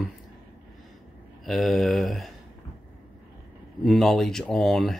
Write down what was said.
knowledge on